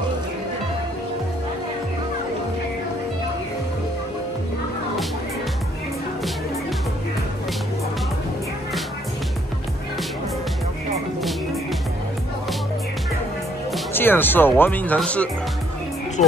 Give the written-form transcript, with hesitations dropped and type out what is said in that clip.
建设文明城市，做。